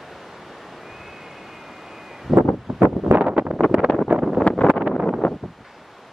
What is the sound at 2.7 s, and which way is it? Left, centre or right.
Wind noise, centre.